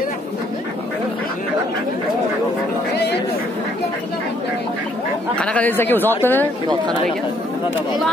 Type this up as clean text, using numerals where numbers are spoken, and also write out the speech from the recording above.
Qanaqa dedingiz aka zotini? Zot qanaqa ekan?